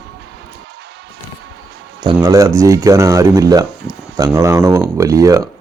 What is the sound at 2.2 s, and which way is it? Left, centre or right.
Speech, centre.